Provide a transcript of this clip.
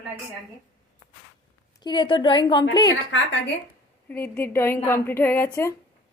কি রে, তোর ড্রয়িং কমপ্লিট? খাক আগে। ঋদ্ধির ড্রয়িং কমপ্লিট হয়ে গেছে।